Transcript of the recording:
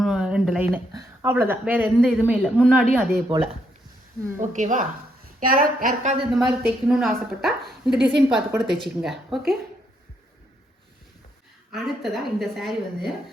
ரெண்டு லைனு, அவ்வளோதான். வேறு எந்த இதுவுமே இல்லை. முன்னாடியும் அதே போல். ஓகேவா? யாருக்காவது இந்த மாதிரி தைக்கணும்னு ஆசைப்பட்டா இந்த டிசைன் பார்த்து கூட தைச்சிக்கோங்க. ஓகே, அடுத்ததாக இந்த saree வந்து.